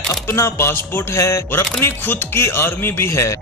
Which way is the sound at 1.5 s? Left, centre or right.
Left.